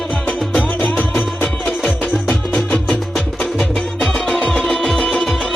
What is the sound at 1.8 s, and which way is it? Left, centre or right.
Music, centre.